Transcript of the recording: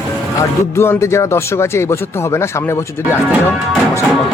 আর দূর দূরান্তে যারা দর্শক আছে, এই বছর তো হবে না, সামনের বছর যদি আসতে চাও আমার সাথে।